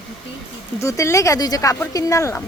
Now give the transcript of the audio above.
দুতের লেগা দুই যে কাপড় কিনে আনলাম।